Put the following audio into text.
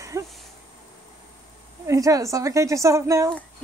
Are you trying to suffocate yourself now?